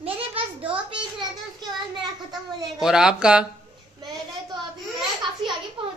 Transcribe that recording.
मेरे पास 2 पेज रहते हैं, उसके बाद मेरा खत्म हो जाएगा। और आपका? मैंने तो अभी मैं काफी आगे पहुंच।